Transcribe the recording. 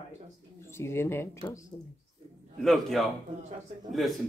She didn't have trust in him. Look, y'all. Listen.